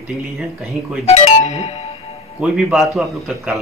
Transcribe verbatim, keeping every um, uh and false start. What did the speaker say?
Meeting ली है, कहीं कोई दिक्कत नहीं है। कोई भी बात हो आप लोग तत्काल।